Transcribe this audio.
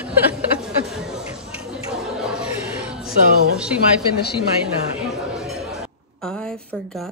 So she might finish, she might not. I forgot.